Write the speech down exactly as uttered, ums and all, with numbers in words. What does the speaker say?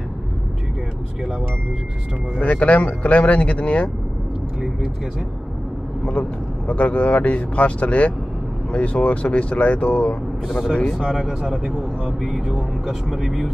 ठीक है, उसके अलावा म्यूजिक सिस्टम वगैरह। वैसे climb climb range कितनी है? क्लेम रेंज कैसे? मतलब अगर गाड़ी फास्ट चले, भाई सौ एक सौ बीस चलाए तो कितना चलेगी? सारा का सारा देखो, अभी जो हम कस्टमर रिव्यूज।